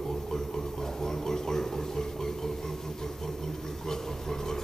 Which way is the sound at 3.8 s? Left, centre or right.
Centre.